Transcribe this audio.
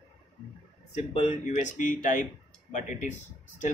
Simple USB type, but it is still